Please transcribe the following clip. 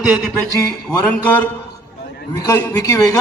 ते दीपेशजी वरणकर, विकी वेगर.